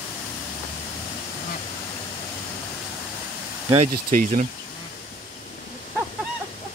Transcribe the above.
No, just teasing them.